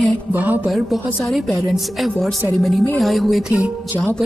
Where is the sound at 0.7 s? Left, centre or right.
Centre.